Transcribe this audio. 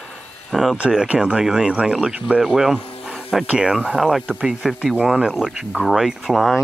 I'll tell you, I can't think of anything that looks better. Well, I can. I like the P-51. It looks great flying.